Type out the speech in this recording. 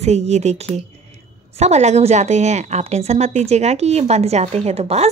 ये देखिए सब अलग हो जाते हैं। आप टेंशन मत लीजिएगा कि ये बंध जाते हैं। तो बस।